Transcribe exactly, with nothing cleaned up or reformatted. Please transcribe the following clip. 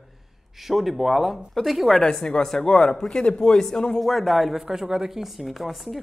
Show de bola. Eu tenho que guardar esse negócio agora, porque depois eu não vou guardar, ele vai ficar jogado aqui em cima. Então assim que